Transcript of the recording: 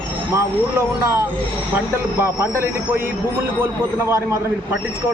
మా ఊర్లో ఉన్న పంటలు ఎండిపోయి భూముల్ని కోల్పోతున్న వారిని మాత్రం వీళ్ళు పట్టించుకో.